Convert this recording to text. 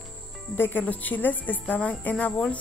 de que los chiles estaban en la bolsa.